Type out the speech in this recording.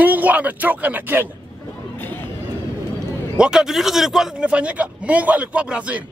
Mungu amechoka na Kenya. Wakati vitu zilikuwa zinafanyika, Mungu alikuwa Brazil.